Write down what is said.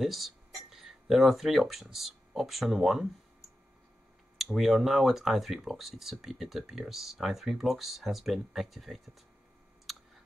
This. There are three options. Option 1, we are now at i3blocks, it appears. i3blocks has been activated.